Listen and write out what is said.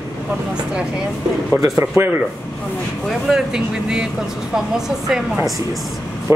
Por nuestra gente. Por nuestro pueblo. Con el pueblo de Tingüindín, con sus famosos temas. Así es.